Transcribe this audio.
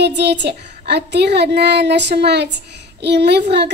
Дети, а ты родная наша мать, и мы врага.